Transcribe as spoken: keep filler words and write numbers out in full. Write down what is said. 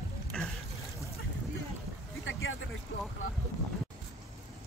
Yhtäkkiä terveys.